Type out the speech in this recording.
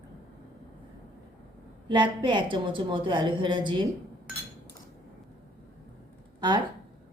লাগবে 1 চামচের মতো aloe vera gel আর